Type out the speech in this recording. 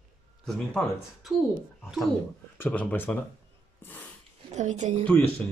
To zmień palec. Tu, tu. A, tam nie ma. Przepraszam Państwa. Do widzenia. Tu jeszcze nie.